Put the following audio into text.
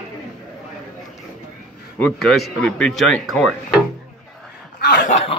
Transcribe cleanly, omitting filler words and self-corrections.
Look, guys, I'm a big giant car.